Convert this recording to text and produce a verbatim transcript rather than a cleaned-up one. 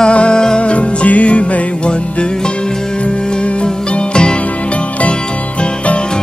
You may wonder.